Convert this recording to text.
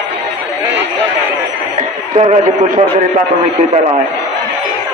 চররাজীবপুর সরকারি প্রাথমিক বিদ্যালয়।